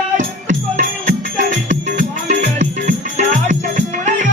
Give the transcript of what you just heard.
என்று சொல்லி உச்சரிக்கும் சுவாமிகள். ராட்ச பூனைகள்.